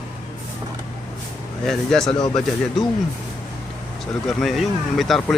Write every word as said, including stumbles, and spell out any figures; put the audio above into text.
Ayan, dyan sa loob dyan, dyan, doon. Sa lugar na yun, ayun, yung may tarpaulin.